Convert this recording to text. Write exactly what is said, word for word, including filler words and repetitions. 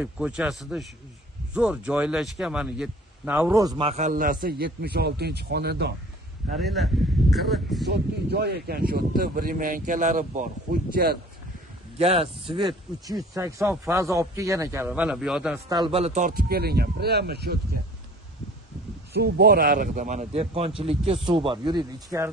Ko'chasida zo'r joylashgan, mana Navro'z mahallasi, yetmish oltinchi xonadon. Qaranglar, qirq sotix joy ekan shu yerda, времянка lari bor, hujjat, gaz, свет, uch yuz sakson faza olib kelgan ekan. Mana bu yoqdan столба lar tortib kelingan, прямо shu yerga. Suv bor ariqda, mana dehqonchilikka suv bor. Yuringlar ichkari.